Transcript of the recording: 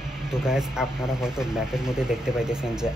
তো গাইস, আপনারা হয়তো ম্যাপের মধ্যে দেখতে পাইতেছেন যে